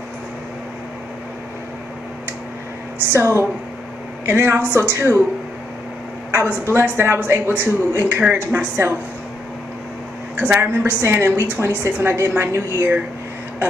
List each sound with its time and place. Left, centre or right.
3.1 s speech: right
6.3 s speech: right
8.3 s a woman's voice: right
10.4 s a woman's voice: right
10.7 s speech: right